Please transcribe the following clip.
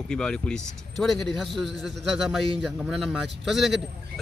Okuyimba bali ku list. Tewalengedde rehearsal z'amayinja nga 8 March? Twazirengedde.